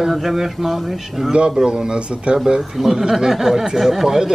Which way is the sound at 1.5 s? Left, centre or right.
Right.